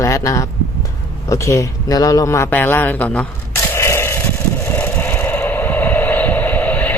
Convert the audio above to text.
นะครับ โอเค เดี๋ยวเราลองมาแปลงร่างกันก่อนเนาะ